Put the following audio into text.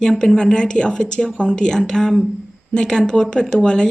ยังเป็นวันแรกที่ Official ของ The Anthem ในการโพสต์เปิดตัวและ